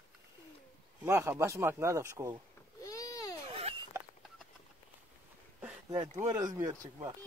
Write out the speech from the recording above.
Маха, башмак надо в школу. Глянь, твой размерчик, Маха.